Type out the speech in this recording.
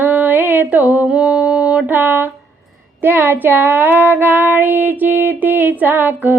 येतो मोठा. त्याच्या गाडीची ती चाक.